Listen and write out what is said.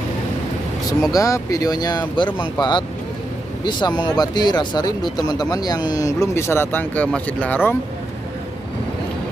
Semoga videonya bermanfaat, bisa mengobati rasa rindu teman-teman yang belum bisa datang ke Masjidil Haram.